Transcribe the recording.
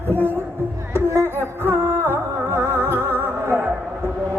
คิดแนบข้าง